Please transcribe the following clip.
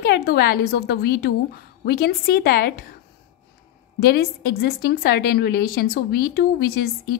At the values of the V2, we can see that there is existing certain relation. So V2, which is